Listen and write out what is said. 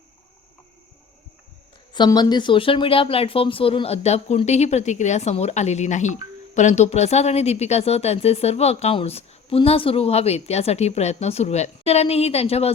संबंधित social media प्लॅटफॉर्म्सवरून अद्याप कोणतीही प्रतिक्रिया समोर आलेली नाही, परंतु प्रसाद आणि दीपिकासह त्यांचे सर्व अकाउंट्स पुन्हा सुरू व्हावेत यासाठी प्रयत्न सुरू आहेत. इतरांनीही त्यांच्या.